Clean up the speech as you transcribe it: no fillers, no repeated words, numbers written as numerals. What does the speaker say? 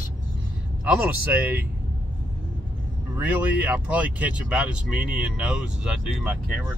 I'm gonna say, really, I probably catch about as many in those as I do my camera.